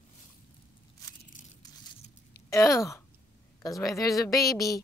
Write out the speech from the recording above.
Oh, because where there's a baby,